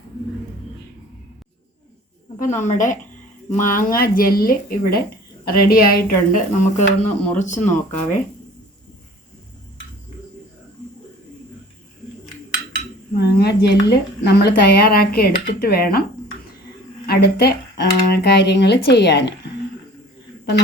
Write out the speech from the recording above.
അപ്പം നമ്മുടെ മാങ്ങ ജെല്ല് ഇവിടെ റെഡി ആയിട്ടുണ്ട്. നമുക്കതൊന്ന് മുറിച്ച് നോക്കാവേ. മാങ്ങ ജെല്ല് നമ്മൾ തയ്യാറാക്കി എടുത്തിട്ട് വേണം അടുത്ത കാര്യങ്ങൾ ചെയ്യാൻ. അപ്പം.